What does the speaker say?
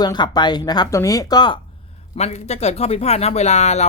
ฟืองขับไปนะครับ ตรงนี้ก็ มันจะเกิดข้อผิดพลาดนะเวลาเรา